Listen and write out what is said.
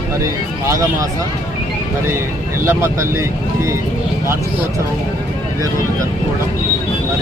మరి మాఘమాస మరి ఎల్లమ్మ తల్లికి వార్షికోత్సవం ఇదే రోజు జరుపుకోవడం. మరి.